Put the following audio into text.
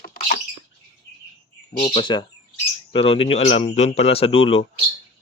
Buo pa siya. Pero hindi nyo alam, doon pala sa dulo,